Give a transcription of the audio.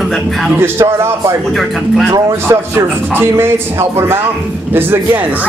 You can start out by throwing stuff to your teammates, helping them out. This is, again, this